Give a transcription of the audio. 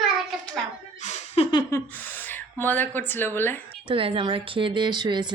মজা করছিল বলে। তো গাইজ, আমরা খেয়ে দিয়ে শুয়েছিলাম।